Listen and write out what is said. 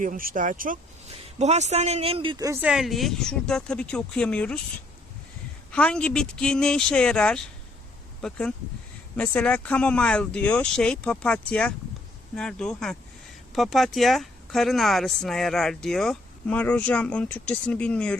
Daha çok. Bu hastanenin en büyük özelliği, şurada tabii ki okuyamıyoruz. Hangi bitki ne işe yarar? Bakın mesela chamomile diyor, şey papatya. Nerede o? Ha. Papatya karın ağrısına yarar diyor. Marojam, onun Türkçesini bilmiyorum.